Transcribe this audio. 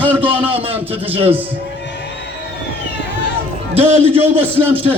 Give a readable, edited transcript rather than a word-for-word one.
Erdoğan'a emanet edeceğiz. Değerli Gölbaşı.